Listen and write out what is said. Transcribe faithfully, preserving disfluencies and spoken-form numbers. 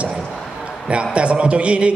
ใจ นะครับแต่สำหรับโจอี้นี่